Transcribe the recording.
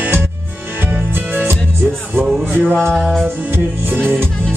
Just close your eyes and picture me.